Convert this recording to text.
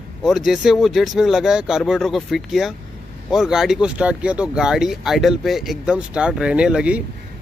और जैसे वो जेट्स मैंने लगाया, कार्बोरेटर को फिट किया और गाड़ी को स्टार्ट किया तो गाड़ी आइडल पे एकदम स्टार्ट रहने लगी।